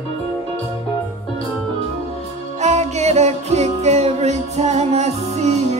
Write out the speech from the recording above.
I get a kick every time I see you.